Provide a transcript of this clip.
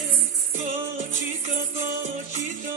কচিত কচিত।